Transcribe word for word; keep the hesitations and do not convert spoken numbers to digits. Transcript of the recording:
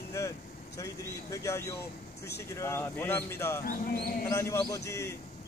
있는 저희들이 되게 하여 주시기를 아멘. 원합니다. 하나님 아버지.